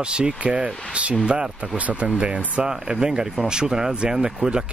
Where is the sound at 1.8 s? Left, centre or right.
Right.